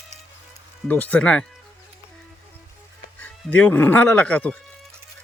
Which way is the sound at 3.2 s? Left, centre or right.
Centre.